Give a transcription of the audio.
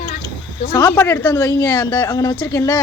சாப்பாடு எடுத்து வந்து வைங்க. அந்த அங்கே வச்சிருக்கேன்ல.